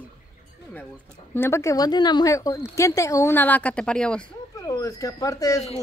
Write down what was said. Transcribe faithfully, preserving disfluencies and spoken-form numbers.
No me gusta. No, porque vos de una mujer, ¿quién te, o una vaca te parió vos? No, pero es que aparte es